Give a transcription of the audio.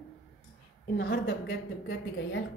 النهارده بجد بجد جاية.